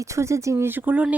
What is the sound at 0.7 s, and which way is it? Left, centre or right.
Speech, right.